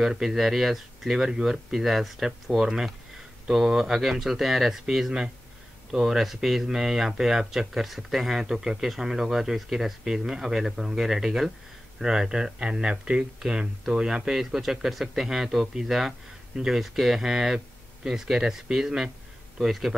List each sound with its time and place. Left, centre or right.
0.0 s speech: centre